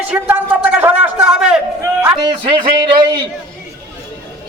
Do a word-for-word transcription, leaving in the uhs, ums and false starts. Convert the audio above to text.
সিদ্ধান্ত থেকে সরে আসতে হবে। সিসির এই।